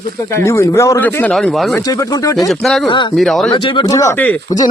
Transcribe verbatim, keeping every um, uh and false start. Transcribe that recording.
నువ్వు నువ్వెవరో చెప్తున్నాను, ఆగు, నువ్వు ఆగు. చేయి పెట్టుకుంటావు. నేను చెప్తున్నా, ఆగు. మీరు ఎవరో చేయి పెట్టుకుంటావు. బుజ్జి.